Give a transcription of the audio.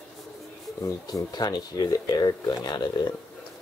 And you can kind of hear the air going out of it.